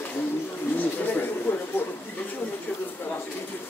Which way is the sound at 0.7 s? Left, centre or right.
Left.